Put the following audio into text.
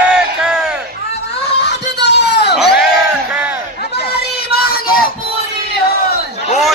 आवाज दो, हमारी मांगे पूरी हो।